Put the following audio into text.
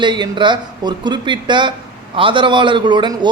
என்ற ஒரு குறிப்பிட்ட ஆதரவாளர்களுடன்.